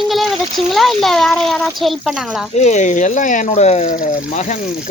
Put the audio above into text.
நீங்களே விதைச்சிங்களா இல்லை வேற யாராச்சும் ஹெல்ப் பண்ணாங்களா? எல்லாம் என்னோட மகன்.